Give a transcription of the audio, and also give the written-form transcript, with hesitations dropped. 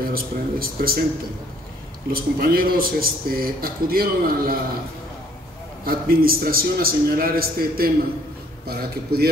Presenten. Los compañeros acudieron a la administración a señalar este tema para que pudiera.